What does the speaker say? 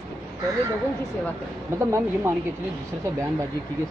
पहले लोगों की सेवा करें। मतलब मैम, ये मान के चलिए, जिस तरह से बयानबाजी की गई।